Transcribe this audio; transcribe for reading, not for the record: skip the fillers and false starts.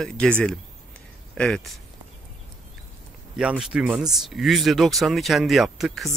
Gezelim. Evet. Yanlış duymanız. %90'ını kendi yaptı. Kız.